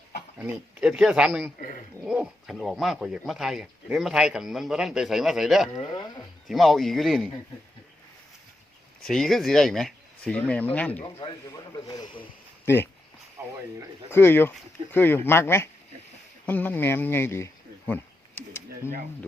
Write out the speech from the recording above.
อันนี้ SK31 โอ้ขันออกมากก็อยากมาไทยอะเดี๋ยวมาไทยกันมันบ่ทันไปใส่มาใส่เด้อ สิมาเอาอีกอยู่ดินี่ สีคือสีได้ไหมสีแม่มันงามดิ สงสัยสิว่าไปใส่ดอกตัว นี่ เอาไว้เลย คืออยู่ คืออยู่มักไหมมันแม่มันไงดีหุ่น ดู